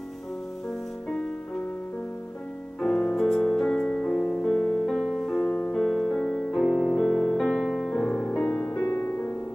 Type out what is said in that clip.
(no speech)